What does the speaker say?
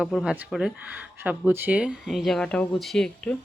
কাপড় ভাঁজ করে সব গুছিয়ে, এই জায়গাটাও গুছিয়ে একটু।